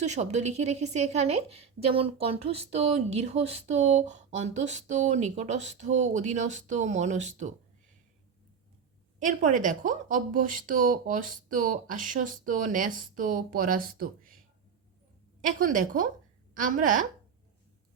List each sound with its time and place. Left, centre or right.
0.0 s a woman's voice: right
9.2 s a woman's voice: right
15.4 s a woman's voice: right